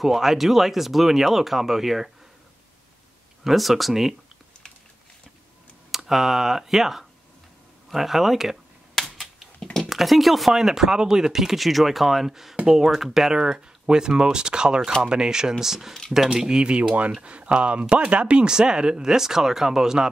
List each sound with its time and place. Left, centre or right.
0.0 s speech: centre
3.4 s speech: centre
5.9 s speech: centre
9.0 s typewriter: centre
9.8 s speech: centre
13.3 s speech: centre